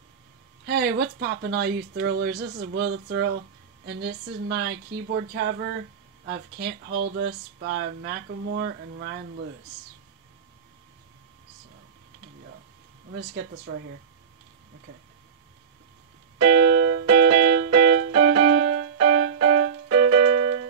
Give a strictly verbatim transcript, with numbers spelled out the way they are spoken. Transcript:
Hey, what's poppin' all you thrillers? This is Will the Thrill, and this is my keyboard cover of Can't Hold Us by Macklemore and Ryan Lewis. So, here we go. Let me just get this right here. Okay.